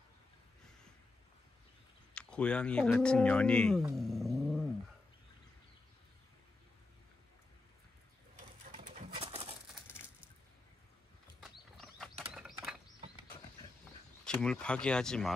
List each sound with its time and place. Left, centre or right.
2.1 s speech: centre
3.9 s cat: centre
8.7 s bird: right
11.4 s a sound: centre
14.2 s speech: centre